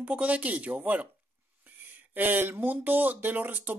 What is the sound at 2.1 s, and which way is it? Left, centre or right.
Speech, right.